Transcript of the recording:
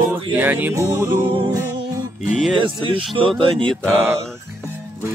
Я не буду, если что-то не так.